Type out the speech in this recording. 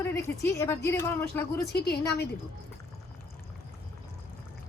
করে রেখেছি। এবার জিরে গরম মশলা গুঁড়ো ছিটিয়ে নামিয়ে দেব।